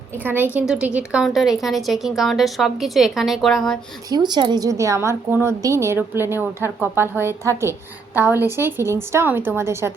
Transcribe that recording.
এখানেই কিন্তু ticket counter, এখানে চেকিং কাউন্টার, সব কিছু এখানেই করা হয়। ফিউচারে যদি আমার কোনো দিন এরোপ্লেনে ওঠার কপাল হয়ে থাকে, তাহলে সেই ফিলিংসটাও আমি তোমাদের সাথে।